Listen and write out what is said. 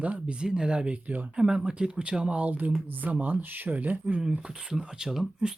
Bizi neler bekliyor? Hemen maket bıçağımı aldığım zaman şöyle ürünün kutusunu açalım. Üst